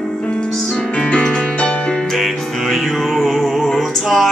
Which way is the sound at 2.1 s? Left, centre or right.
Centre.